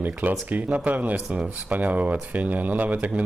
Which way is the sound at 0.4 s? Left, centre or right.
Right.